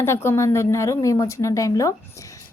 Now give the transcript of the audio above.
తక్కువ మంది ఉన్నారు మేము వచ్చిన టైంలో.